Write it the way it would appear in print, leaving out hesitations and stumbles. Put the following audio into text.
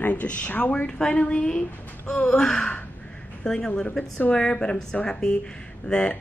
I just showered finally. Ugh. Feeling a little bit sore, but I'm so happy that